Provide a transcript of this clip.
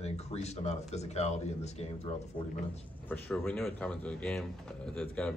An increased amount of physicality in this game throughout the 40 minutes? For sure, we knew it coming to the game that it's gonna